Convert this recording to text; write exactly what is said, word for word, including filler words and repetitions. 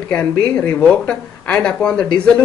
Can be revoked, and upon the dissolution.